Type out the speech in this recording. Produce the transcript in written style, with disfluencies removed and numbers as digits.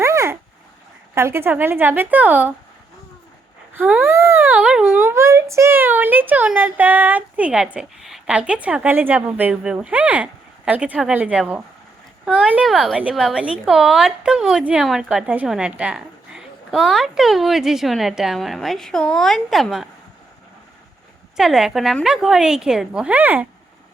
হ্যাঁ, কালকে সকালে যাবে তো? হ্যাঁ, আবার হুঁ বলছে, ওলে সোনাটা। ঠিক আছে, কালকে সকালে যাবো বেউ বেউ। হ্যাঁ, কালকে সকালে যাব। ওলে বাবালে বাবালি, কত বোঝে আমার কথা শোনাটা, কত বোঝে শোনাটা আমার, আমার সোনটা মা। চলো এখন আমরা ঘরেই খেলবো। হ্যাঁ।